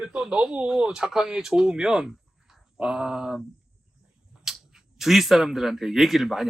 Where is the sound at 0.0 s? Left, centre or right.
Centre.